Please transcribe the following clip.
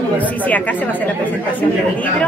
Sí, acá se va a hacer la presentación del libro.